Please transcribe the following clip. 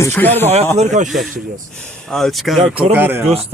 Çıkar ve ayakları karşılaştıracağız. Abi çıkar Ya çorabı kokar ya. göster.